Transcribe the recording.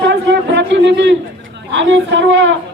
प्रतिनिधी आणि सर्व.